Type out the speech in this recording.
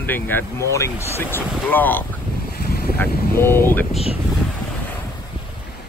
At morning 6 o'clock at Maldives.